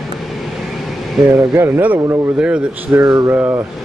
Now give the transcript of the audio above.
And I've got another one over there that's their